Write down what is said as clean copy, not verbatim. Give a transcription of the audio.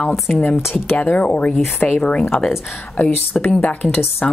Balancing them together, or are you favoring others? Are you slipping back into some